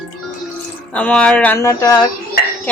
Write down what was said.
আমার রান্নাটা।